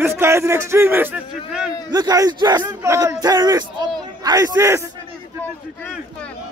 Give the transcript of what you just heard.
This guy is an extremist. Look how he's dressed like a terrorist. ISIS.